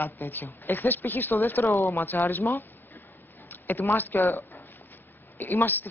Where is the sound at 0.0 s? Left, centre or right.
Left.